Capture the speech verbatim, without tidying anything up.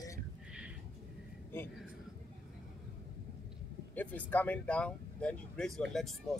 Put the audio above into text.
In. If it's coming down, then you raise your leg small.